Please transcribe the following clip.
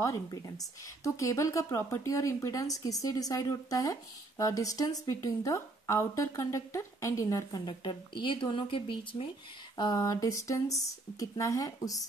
और इम्पीडेंस। तो केबल का प्रॉपर्टी और इम्पीडेंस किससे डिसाइड होता है? Distance between the outer conductor and inner conductor, ये दोनों के बीच में डिस्टेंस कितना है।